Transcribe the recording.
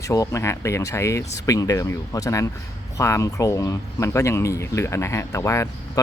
โช้คนะฮะแต่ยังใช้สปริงเดิมอยู่ เพราะฉะนั้นความโคลงมันก็ยังมีเหลือนะฮะแต่ว่าก็